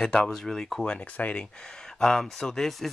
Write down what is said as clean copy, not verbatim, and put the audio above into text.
I thought was really cool and exciting. So this is